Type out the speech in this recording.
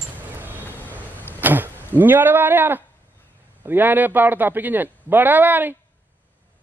ഇങ്ങോട്ട് വാനയാണ്. അത് ഞാനിപ്പോ അവിടെ തപ്പിക്കും. ഞാൻ ഇവിടെ വാനി.